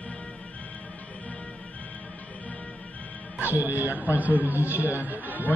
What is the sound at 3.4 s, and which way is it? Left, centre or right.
A man's voice, right.